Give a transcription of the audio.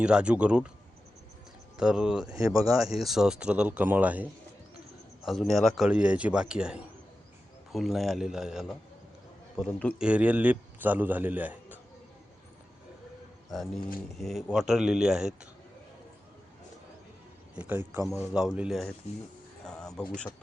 मी राजू गरुड. तर हे बघा, हे सहस्त्रदल कमळ आहे. अजून याला कळी यायची बाकी आहे, फूल नाही आलेलं आहे याला, परंतु एरियल लीफ चालू झालेले आहेत. आणि हे वॉटर लिली आहेत. हे काही कमळ लावलेले आहेत, मी बघू शकता.